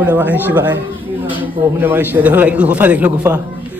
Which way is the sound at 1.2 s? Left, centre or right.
Left.